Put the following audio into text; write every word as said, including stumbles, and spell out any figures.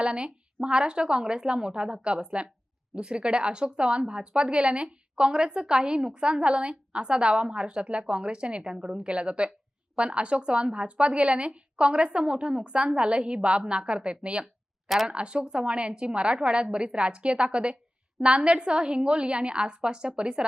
झाल्याने महाराष्ट्र काँग्रेसला मोठा धक्का बसलाय. दुसरीकडे अशोक चव्हाण भाजपात गेल्याने काँग्रेसचं काही नुकसान झालं नाही असा दावा महाराष्ट्रातल्या काँग्रेसच्या नेत्यांकडून केला जातोय. पण अशोक चव्हाण भाजपात गेल्याने काँग्रेसचं मोठं नुकसान झालं ही बाब नाकारता येत नाहीये. कारण अशोक चव्हाण यांची मराठवाड्यात बरीच राजकीय ताकद आहे. नांदेडसह हिंगोली आणि आसपासच्या परिसरात.